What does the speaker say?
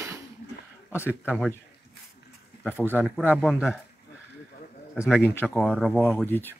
Azt hittem, hogy be fog zárni korábban, de ez megint csak arra val, hogy így.